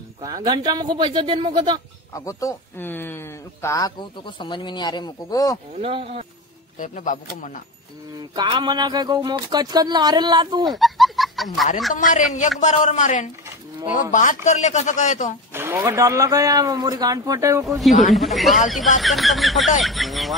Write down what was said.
का घंटा मुको पैसा then मुको तो। अगो तो का कहूँ तो को समझ में नहीं आ रहे मुको को। ना। तो अपने बाबू को मना। का मना काय को मग कचकच मारेल ना तू। तो मारेन तो मारेन, एक बार और मारेन। तो बात कर ले कसं काय तो। मग डर लगा यार, मोरी गांड फटाय को। गांड फटाय, मालती बात कर तब नहीं फटाय।